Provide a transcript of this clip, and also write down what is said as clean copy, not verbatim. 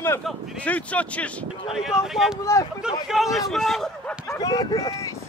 Two touches. Got one left. Good goal as well.